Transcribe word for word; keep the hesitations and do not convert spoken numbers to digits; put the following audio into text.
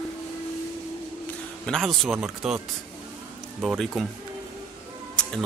من أحد السوبر ماركتات بوريكم.